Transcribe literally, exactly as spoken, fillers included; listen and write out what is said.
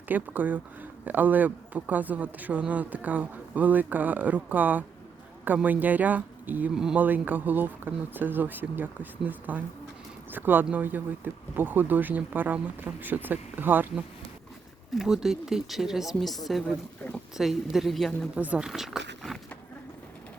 Кепкою, але показувати, що вона така велика рука каменяря і маленька головка, ну це зовсім якось не знаю. Складно уявити по художнім параметрам, що це гарно. Буду йти через місцевий цей дерев'яний базарчик.